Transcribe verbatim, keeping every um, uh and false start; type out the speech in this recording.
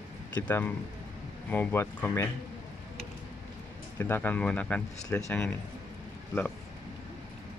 Kita mau buat komen, kita akan menggunakan slash yang ini, love.